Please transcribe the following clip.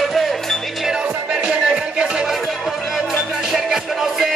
Y quiero saber quién es el que se va a contra cerca, yo no sé.